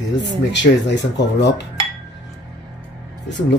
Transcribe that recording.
Let's make sure it's nice and covered up. This will look.